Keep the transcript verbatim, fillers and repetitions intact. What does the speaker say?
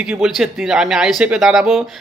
বলছে, আমি আইএসএফে দাঁড়াবো।